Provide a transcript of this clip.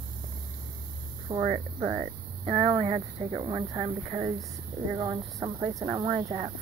for it, and I only had to take it one time because we were going to some place and I wanted to have